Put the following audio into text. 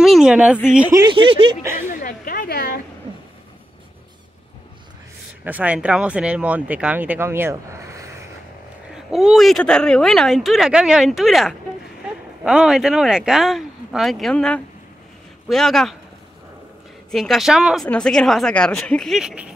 Minion así. Picando la cara. Nos adentramos en el monte, Cami, tengo miedo. Uy, esto está re buena, aventura, Cami, aventura. Vamos a meternos por acá. A ver qué onda. Cuidado acá. Si encallamos, no sé qué nos va a sacar.